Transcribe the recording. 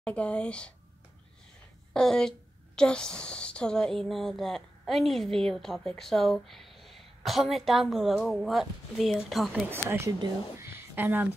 Hi guys, just to let you know that I need video topics, so comment down below what video topics I should do, and I'm